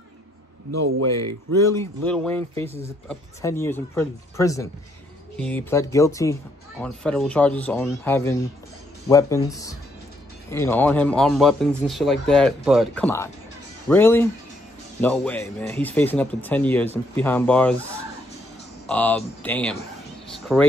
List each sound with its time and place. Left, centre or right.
0.7 s a man's voice: right
1.6 s speech: centre
10.5 s speech: centre
18.9 s speech: centre
20.2 s a sound: centre